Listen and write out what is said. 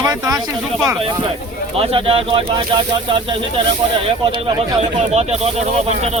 ભાઈ 83 સુપર. 62, 8, 5, 8, 6, 4, 6, 70, 71, 71 રૂપિયા, 200, 71, 72, 73, 75.